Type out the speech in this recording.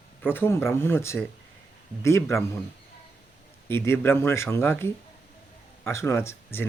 প্রথম ব্রাহ্মণ হচ্ছে দেব ব্রাহ্মণ। এই দেব ব্রাহ্মণের সংজ্ঞা কি? আসুন আজ জেনে।